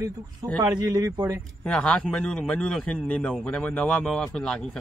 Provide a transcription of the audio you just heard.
શું કાળજી લેવી પડે? હાથ મજૂર મજૂર રાખીને નહીં દવું પડે, એમાં દવા બવા કોઈ લાગી.